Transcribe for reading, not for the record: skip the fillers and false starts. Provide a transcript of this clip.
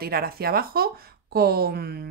Tirar hacia abajo con